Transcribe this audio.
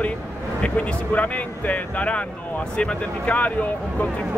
E quindi sicuramente daranno assieme a Del Vicario un contributo.